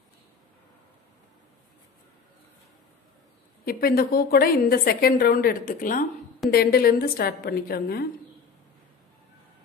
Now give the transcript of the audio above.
இப்போ இந்த ஹூக்கோட இந்த செகண்ட் ரவுண்ட் எடுத்துக்கலாம். இந்த எண்டிலிருந்து ஸ்டார்ட் பண்ணிக்கோங்க.